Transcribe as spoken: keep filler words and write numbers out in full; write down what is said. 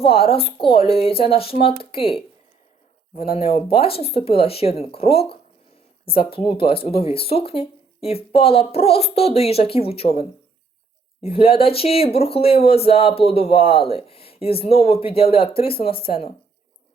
Розколюється на шматки. Вона необачно ступила ще один крок, заплуталась у довгій сукні і впала просто до їжаків у човен. І глядачі бурхливо зааплодували і знову підняли актрису на сцену.